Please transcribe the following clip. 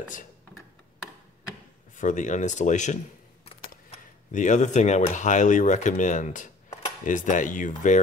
For the uninstallation. The other thing I would highly recommend is that you